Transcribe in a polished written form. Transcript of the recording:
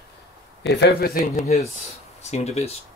If everything has seemed a bit